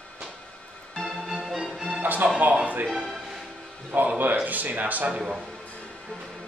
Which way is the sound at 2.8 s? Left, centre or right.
Centre.